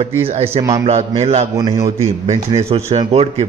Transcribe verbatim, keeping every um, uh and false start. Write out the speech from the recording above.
पच्चीस ऐसे मामलात में लागू नहीं होती। बेंच ने सोशल कोड के।